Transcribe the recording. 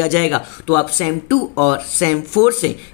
जाएगा। तो आप सेम 2 और सेम 4 से।